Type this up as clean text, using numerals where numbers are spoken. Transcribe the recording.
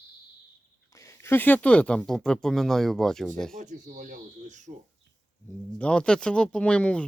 Щось я то там припоминаю, бачив десь. Я бачу, що валялося, але що? А оте це, по-моєму,